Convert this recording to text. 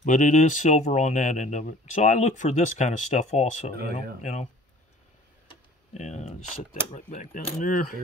But it is silver on that end of it. So I look for this kind of stuff also, you know. And set that right back down there.